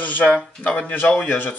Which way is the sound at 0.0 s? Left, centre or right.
Left.